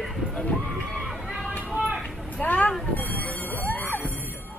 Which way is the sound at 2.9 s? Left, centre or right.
Left.